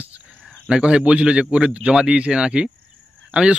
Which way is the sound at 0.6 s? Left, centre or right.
Right.